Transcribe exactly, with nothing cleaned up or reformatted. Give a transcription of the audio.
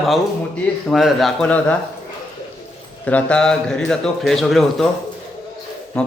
भाऊ मोती तुम्हाला दाखवला होता. तर आता घरी जातो, फ्रेश वगैरे होतो. मग.